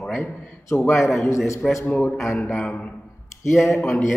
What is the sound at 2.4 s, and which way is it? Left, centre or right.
Speech, centre.